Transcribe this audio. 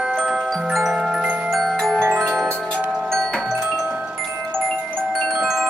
(no speech)